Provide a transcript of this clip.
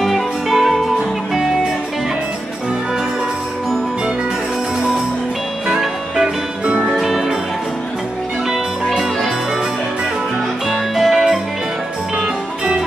(no speech)